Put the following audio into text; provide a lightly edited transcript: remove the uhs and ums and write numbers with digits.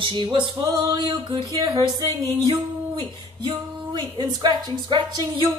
She was full, you could hear her singing, Yuwi, Yuwi, and scratching, scratching,